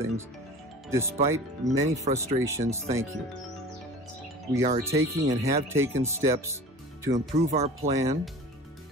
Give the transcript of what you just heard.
Things. Despite many frustrations, thank you. We are taking and have taken steps to improve our plan.